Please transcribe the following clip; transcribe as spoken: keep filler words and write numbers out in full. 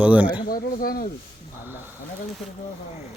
അത് തന്നെ. അതിന് പകരമുള്ള സാധനം ഇത്. അതിനേക്കാളും സുരക്ഷിതമായ സാധനം.